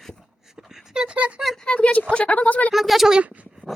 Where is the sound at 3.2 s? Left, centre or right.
Right.